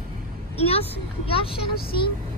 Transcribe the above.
Jag känner sin.